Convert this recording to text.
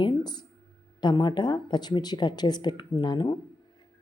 టమాటా, పచ్చిమిర్చి కట్ చేసి పెట్టుకున్నాను.